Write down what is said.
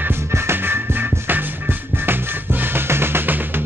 (no speech)